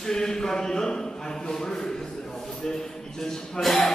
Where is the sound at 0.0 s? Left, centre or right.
Centre.